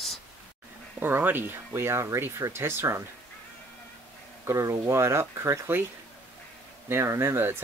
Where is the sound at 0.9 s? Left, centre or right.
Right.